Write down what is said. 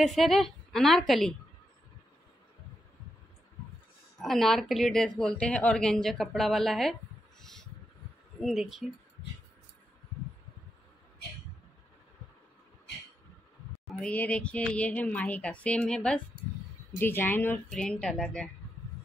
Dress है रे, Anarkali, Anarkali dress बोलते हैं, ऑर्गेन्जा कपड़ा वाला है, देखिए। और ये देखिए, ये है माही का, सेम है, बस डिजाइन और प्रिंट अलग है।